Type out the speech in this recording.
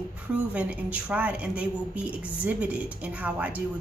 Proven and tried, and they will be exhibited in how I deal with.